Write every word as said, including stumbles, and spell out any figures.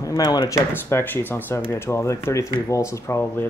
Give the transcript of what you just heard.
You might want to check the spec sheets on seventy I twelve. I think thirty-three volts is probably